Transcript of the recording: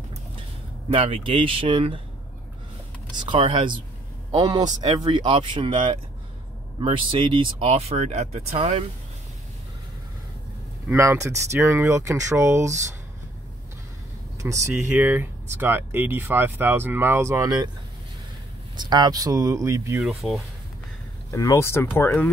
Navigation. This car has almost every option that Mercedes offered at the time. Mounted steering wheel controls. You can see here, it's got 85,000 miles on it. It's absolutely beautiful. And most importantly,